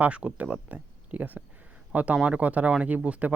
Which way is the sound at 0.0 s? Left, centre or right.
Centre.